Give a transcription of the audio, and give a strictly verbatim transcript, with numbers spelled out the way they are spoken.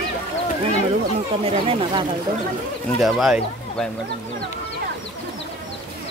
Ano, maluma mong kamera na, makakal do. Enggak, baik. Baik, baik.